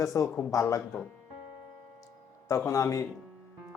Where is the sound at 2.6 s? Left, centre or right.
Left.